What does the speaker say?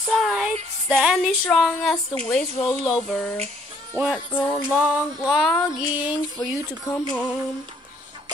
Side, standing strong as the waves roll over. What go long longing for you to come home.